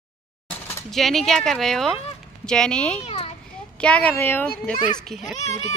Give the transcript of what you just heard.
जैनी क्या कर रहे हो? जैनी क्या कर रहे हो? देखो इसकी एक्टिविटी।